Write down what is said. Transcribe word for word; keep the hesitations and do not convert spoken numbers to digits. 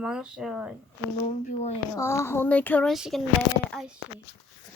망했어요. 너무 피곤해요. 아, 오늘 결혼식인데, 아이씨.